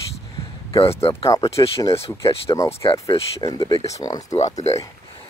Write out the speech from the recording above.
Because the competition is who catch the most catfish and the biggest ones throughout the day.